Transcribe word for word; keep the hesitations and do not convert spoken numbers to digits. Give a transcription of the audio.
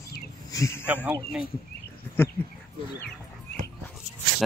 Coming home with me.